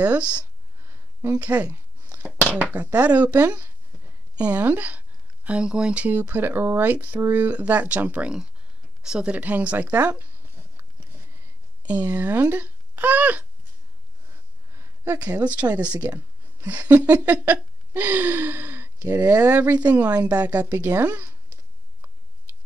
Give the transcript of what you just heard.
Is. Okay, so I've got that open, and I'm going to put it right through that jump ring so that it hangs like that. And, okay, let's try this again. Get everything lined back up again.